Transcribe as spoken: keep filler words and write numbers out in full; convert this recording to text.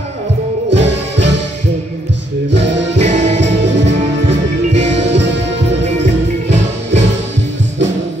하도록 변치 말고.